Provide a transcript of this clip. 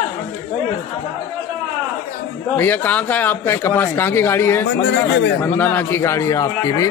भैया कहाँ का है आपका कपास, कहाँ की गाड़ी है? मंदाना की गाड़ी है आपकी भी।